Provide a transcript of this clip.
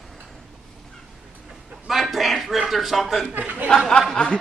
My pants ripped or something.